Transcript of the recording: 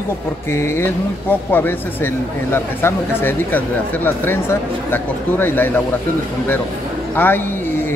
Porque es muy poco a veces el artesano que se dedica a hacer la trenza, la costura y la elaboración del sombrero. Hay